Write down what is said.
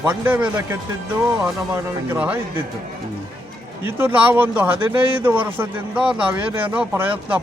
ಬಂಡೆ ಮೇಲೆ ಕೆತ್ತಿದ್ದು ಹನುಮಾನ ವಿಗ್ರಹ ಇದ್ದಿದ್ದು. ಇದು ನಾವೊಂದು 15 ವರ್ಷದಿಂದ ನಾವೇನೇನೋ ಪ್ರಯತ್ನ.